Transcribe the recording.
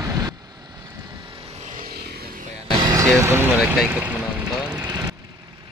Sampai anak kecil pun mereka ikut menonton.